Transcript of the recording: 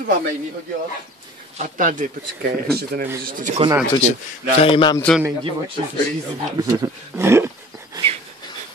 Máme jinýho dělat. A tady, počkej, ještě to nemůžeš teď natočit. Tady mám to nejdivočejší zvíře.